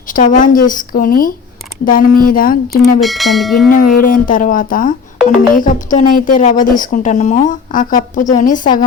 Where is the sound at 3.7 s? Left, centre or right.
Left.